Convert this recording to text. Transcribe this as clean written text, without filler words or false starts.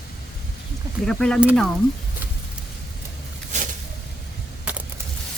Di ka pala minom?